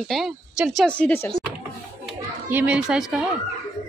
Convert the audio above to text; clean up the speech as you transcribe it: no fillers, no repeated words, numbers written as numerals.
चल चल सीधे चल। ये मेरी साइज का है।